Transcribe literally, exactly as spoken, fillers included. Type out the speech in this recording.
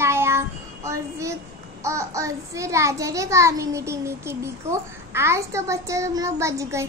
आया और फिर और, और फिर राजा ने कहा मीटिंग में कि बी को, आज तो बच्चे तुम लोग बच गए।